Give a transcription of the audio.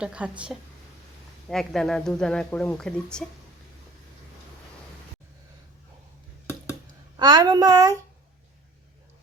খাচ্ছে, এক দানা দু দানা করে মুখে দিচ্ছে। আর মামাই।